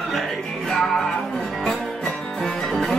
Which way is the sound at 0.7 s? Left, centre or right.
Centre.